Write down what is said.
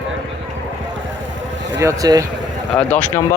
এটি হচ্ছে 10 নম্বর।